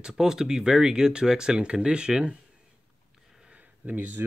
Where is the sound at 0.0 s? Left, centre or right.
Centre.